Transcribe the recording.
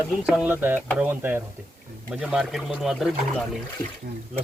अजून चांगलं द्रवण तयार होते. म्हणजे मार्केटमधून अद्रक घेऊन आले.